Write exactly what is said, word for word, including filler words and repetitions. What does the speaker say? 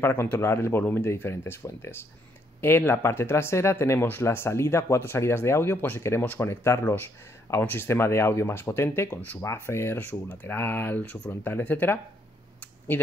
Para controlar el volumen de diferentes fuentes. En la parte trasera tenemos la salida, cuatro salidas de audio, por si queremos conectarlos a un sistema de audio más potente, con su buffer, su lateral, su frontal, etcétera. Y